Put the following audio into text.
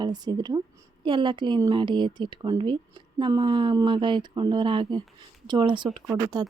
ಕಳಿಸಿದ್ರು. ಎಲ್ಲ ಕ್ಲೀನ್ ಮಾಡಿ ಎತ್ತಿಟ್ಕೊಂಡ್ವಿ. ನಮ್ಮ ಮಗ ಇಟ್ಕೊಂಡು ರಾಗಿ ಜೋಳ ಸುಟ್ಕೊಡು ತಾತ.